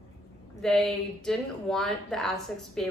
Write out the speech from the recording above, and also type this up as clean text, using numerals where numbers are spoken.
They didn't want the Aztecs to be